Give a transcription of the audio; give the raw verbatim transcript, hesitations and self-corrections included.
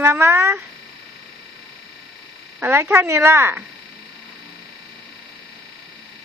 妈妈，我来看你啦。